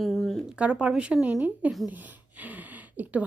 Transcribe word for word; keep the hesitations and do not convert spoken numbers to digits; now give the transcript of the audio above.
কারো পারমিশন নিইনি, এমনি একটু।